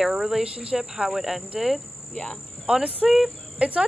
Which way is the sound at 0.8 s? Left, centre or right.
Centre.